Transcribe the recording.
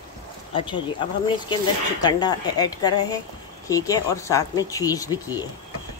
अच्छा जी, अब हमने इसके अंदर चिकन ऐड करा है, ठीक है, और साथ में चीज़ भी की है।